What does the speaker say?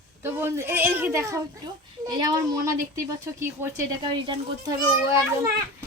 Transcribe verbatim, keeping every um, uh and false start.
তো বন্ধু, এ- এদিকে দেখাও একটু। এই যে আমার মনা, দেখতেই পাচ্ছ কি করছে। এটাকে রিটার্ন করতে হবে। ও একদম।